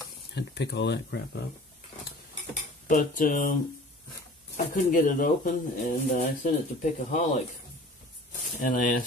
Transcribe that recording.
Had to pick all that crap up. But I couldn't get it open, and I sent it to Pickaholic, and I asked